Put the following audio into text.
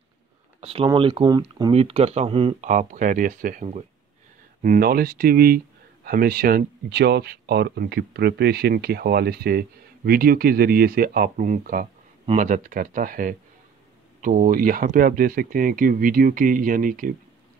अस्सलाम वालेकुम, उम्मीद करता हूँ आप खैरियत से होंगे। नॉलेज टीवी हमेशा जॉब्स और उनकी प्रिपरेशन के हवाले से वीडियो के ज़रिए से आप लोगों का मदद करता है। तो यहाँ पे आप देख सकते हैं कि वीडियो की यानी कि।